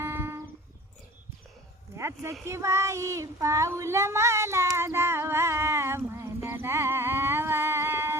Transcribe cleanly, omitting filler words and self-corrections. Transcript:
याच की बाई पाऊल मला दावा, मला दावा.